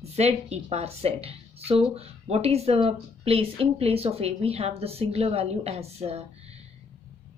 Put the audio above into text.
Z e power z. So what is the place? In place of A we have the singular value as